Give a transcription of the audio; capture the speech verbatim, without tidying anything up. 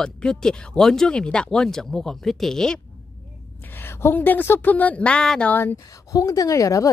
뷰티 원종입니다. 원종 모건 뷰티. 홍등 소품은 만원. 홍등을 여러분.